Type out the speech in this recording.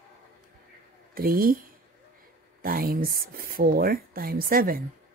3 times 4 times 7.